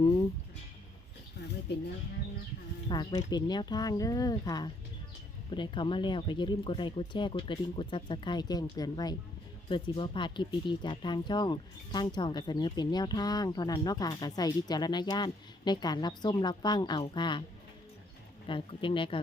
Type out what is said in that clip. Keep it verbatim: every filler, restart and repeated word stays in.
ฝากไว้เป็นแนวทางนะคะ ฝากไว้เป็นแนวทางเด้อค่ะ ผู้ใดเข้ามาแล้วก็อย่าลืมกดไลค์กดแชร์กดกระดิ่งกด subscribe แจ้งเตือนไว้ เพื่อสิบ่พลาดคลิปดีๆจากทางช่อง ทางช่องก็เสนอเป็นแนวทางเท่านั้นเนาะค่ะก็ใส่วิจารณญาณในการรับชมรับฟังเอาค่ะ ก็จังใดก็